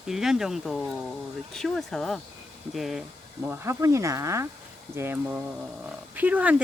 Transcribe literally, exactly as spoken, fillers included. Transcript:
일 년 정도 키워서 이제 뭐 화분이나 이제 뭐 필요한.